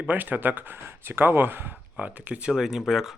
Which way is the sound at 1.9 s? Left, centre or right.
Right.